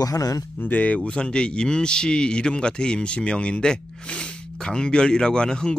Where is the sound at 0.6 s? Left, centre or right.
Left.